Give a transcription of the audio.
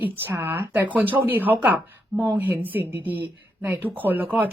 อิจฉา แต่คนโชคดีเขากลับมองเห็นสิ่งดีๆ ในทุกคนแล้วก็